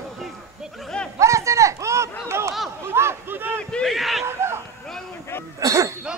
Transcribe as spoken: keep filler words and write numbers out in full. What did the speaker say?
Аре, сине!